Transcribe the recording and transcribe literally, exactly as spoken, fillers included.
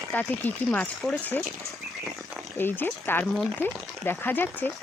তাতে কি কি মাছ পড়েছে। এই যে তার মধ্যে দেখা যাচ্ছে।